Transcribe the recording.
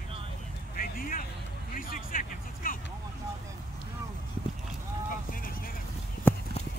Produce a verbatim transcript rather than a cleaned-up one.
Hey, D up. twenty-six seconds. Let's go. Stay there, stay there.